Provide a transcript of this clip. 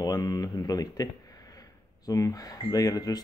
Nå en 190 som begge litt rust.